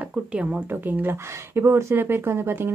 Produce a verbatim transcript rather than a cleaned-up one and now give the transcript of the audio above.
குட்டி அமௌண்ட், ஓகேங்களா? இப்போ ஒரு சில பேருக்கு வந்து பார்த்திங்கன்னா.